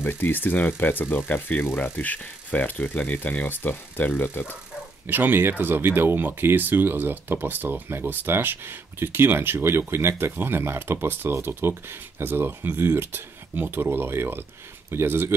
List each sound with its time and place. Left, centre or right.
0.0 s speech: left
5.0 s speech: right